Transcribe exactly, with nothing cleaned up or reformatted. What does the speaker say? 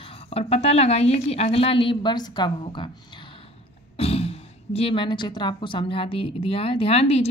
और पता लगाइए कि अगला लीप वर्ष कब होगा। ये मैंने चित्र आपको समझा दी, दिया है, ध्यान दीजिए।